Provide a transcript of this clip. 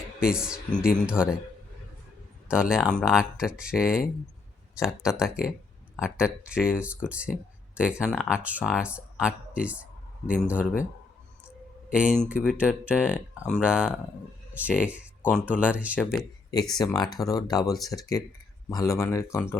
Piece ডিম ধরে। তাহলে আমরা 8টা ট্রে, 4টা তাকে 8টা ট্রে ইউজ করছি, তো এখানে 808 পিস ডিম ধরবে। এই ইনকিউবেটরটা আমরা সে কন্ট্রোলার হিসেবে XM18 double circuit ভালো মানের কন্ট্রোলার।